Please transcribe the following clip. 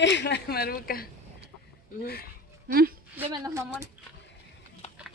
Maruca. Deme los mamones.